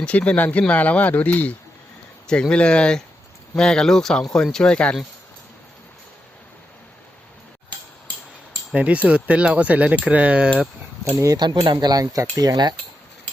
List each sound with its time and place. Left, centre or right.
0.0 s speech: centre
8.7 s speech: centre
11.3 s speech: right